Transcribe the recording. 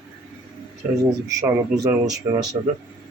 Gördüğünüz gibi şu anda buzlar oluşmaya başladı.